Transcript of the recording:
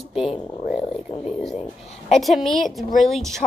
Being really confusing. And to me, it's really